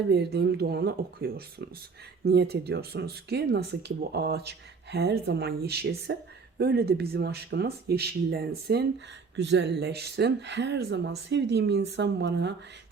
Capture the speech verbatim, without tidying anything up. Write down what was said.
Verdiğim duanı okuyorsunuz. Niyet ediyorsunuz ki nasıl ki bu ağaç her zaman yeşilse öyle de bizim aşkımız yeşillensin, güzelleşsin. Her zaman sevdiğim insan bana.